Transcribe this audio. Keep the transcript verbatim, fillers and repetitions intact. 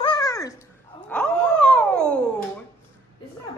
Purse. Oh. This is not